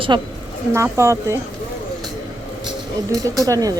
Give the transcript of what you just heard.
সব না পাওয়াতে এই দুইটা কোটা নিয়ে।